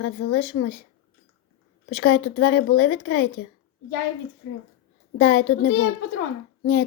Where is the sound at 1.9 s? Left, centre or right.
Left.